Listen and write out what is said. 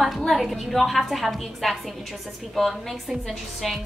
Athletic. You don't have to have the exact same interests as people. It makes things interesting.